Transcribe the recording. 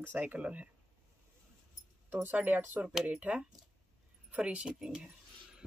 Sai colour है। तो 850 रुपये रेट है, फ्री शिपिंग है।